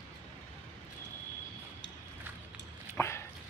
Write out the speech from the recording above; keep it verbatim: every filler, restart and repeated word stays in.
(no speech)